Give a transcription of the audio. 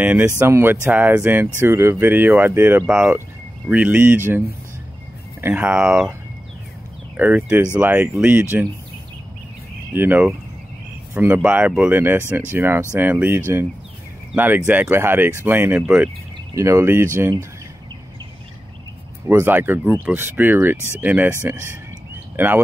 And this somewhat ties into the video I did about religion and how Earth is like Legion, you know, from the Bible in essence, you know what I'm saying? Legion, not exactly how to explain it, but, you know, Legion was like a group of spirits in essence. And I was